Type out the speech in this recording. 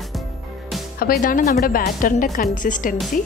അപ്പോൾ ഇതാണ് നമ്മുടെ ബാറ്ററിൻ്റെ കൺസിസ്റ്റൻസി.